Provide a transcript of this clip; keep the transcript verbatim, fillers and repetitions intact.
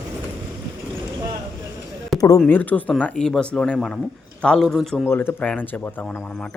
ఇప్పుడు మీరు చూస్తున్న ఈ బస్సులోనే మనము తాళ్ళూరు నుంచి ఒంగోలు అయితే ప్రయాణం చేయబోతా ఉన్నాం అనమాట.